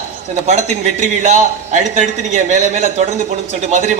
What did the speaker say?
இந்த படத்தின் வெற்றி விழா அடுத்தடுத்து நீங்க மேல மேல தொடர்ந்து போகணும்னு சொல்லிட்டு மதுரை.